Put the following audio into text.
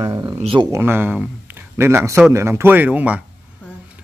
Dụ là lên Lạng Sơn để làm thuê đúng không bà? Vâng.